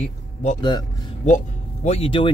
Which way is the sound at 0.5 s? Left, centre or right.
Centre.